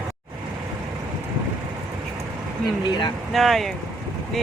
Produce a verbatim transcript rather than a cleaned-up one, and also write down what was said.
เต็มที่แล้ว หน้าอย่าง